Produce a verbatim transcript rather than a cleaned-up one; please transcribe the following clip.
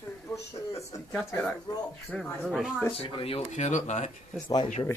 Through bushes, You have to get that. It's really rocks, rubbish. This, People in Yorkshire look like. this light is rubbish.